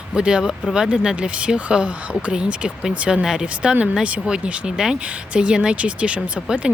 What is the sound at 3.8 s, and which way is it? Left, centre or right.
Speech, right.